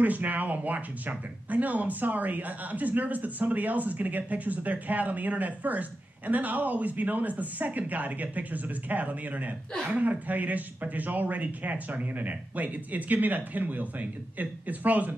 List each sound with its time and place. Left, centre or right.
0.0 s speech: right